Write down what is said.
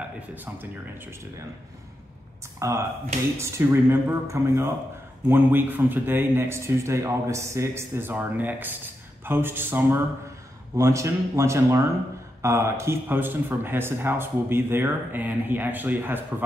If it's something you're interested in. Dates to remember coming up. 1 week from today, next Tuesday, August 6th, is our next post-summer lunch and learn. Keith Poston from Hesed House will be there, and he actually has provided